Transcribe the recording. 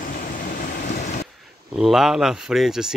Lá na frente, assim,